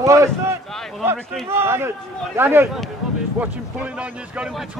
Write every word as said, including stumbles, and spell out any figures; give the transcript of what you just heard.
Hold on, Ricky. Danny, Danny, watch him pulling on you, he's got him between.